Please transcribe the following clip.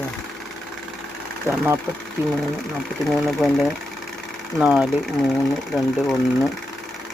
43, 43.4321.